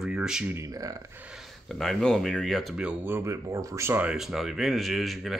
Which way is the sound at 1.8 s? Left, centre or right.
Centre.